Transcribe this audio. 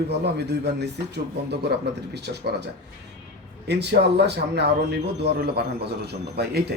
ভালো, আমি দুইবার নিছি, চোখ বন্ধ করে আপনাদের বিশ্বাস করা যায়। ইনশাআল্লাহ সামনে আরও নিব, দোয়া রইল পাঠান বাজারের জন্য ভাই। এইটাই।